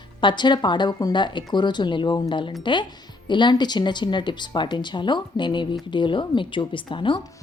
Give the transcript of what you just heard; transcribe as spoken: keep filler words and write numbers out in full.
పచ్చడి పాడవకుండా ఎక్కువ రోజులు నిల్వ ఉండాలంటే ఇలాంటి చిన్న చిన్న టిప్స్ పాటించాలో నేను ఈ వీడియోలో మీకు చూపిస్తాను.